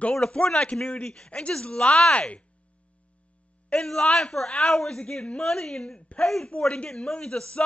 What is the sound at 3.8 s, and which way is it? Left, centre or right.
A woman's voice, centre.